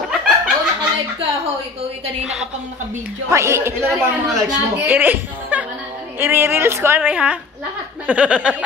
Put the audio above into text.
Oo, naka-live ka ho. Ikaw kanina ka pang naka-video. Hoy, Ilan ba ang mga likes mo? I-reels ko, are, ha? Lahat ng.